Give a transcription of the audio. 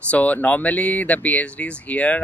So normally the PhDs here